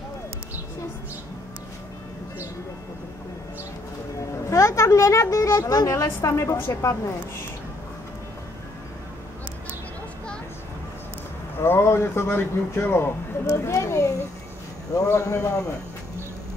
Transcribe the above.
6. Hele, tam nenaberete. Ale nelez tam, nebo přepadneš. Jo, něco tady kňučelo. To byl Denis. Jo, tak nemáme.